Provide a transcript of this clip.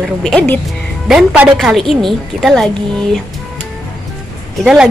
Ruby Edit. Dan pada kali ini kita lagi.